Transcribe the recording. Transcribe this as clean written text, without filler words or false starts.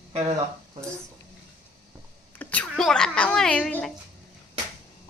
ফেলে দাও। ছোড়াটা আমার হেভি লাগে।